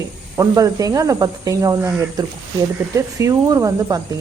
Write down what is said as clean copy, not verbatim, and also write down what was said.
9 தேங்காய் இல்லை 10 தேங்காய் வந்து நாங்கள் எடுத்துருக்கோம். எடுத்துகிட்டு ஃபியூர் வந்து பார்த்திங்க.